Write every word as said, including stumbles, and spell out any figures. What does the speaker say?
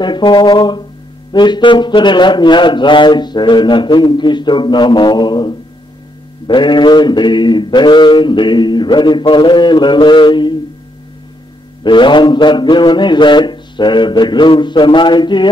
Before. They stood stood eleven yards high, sir, and I think he stood no more. Bailey, Bailey, ready for lay, lay, lay. The horns that grew on his head, sir, they grew so mighty.